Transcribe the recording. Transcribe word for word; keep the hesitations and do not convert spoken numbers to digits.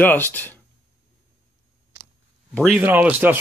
Dust, breathing all this stuff.